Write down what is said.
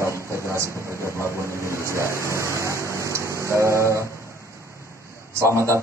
Federasi Pekerja Pelabuhan Indonesia. Selamat datang.